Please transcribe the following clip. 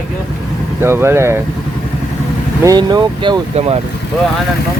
તો ભલે. મીનું કેવું છે તમારું? આનંદ.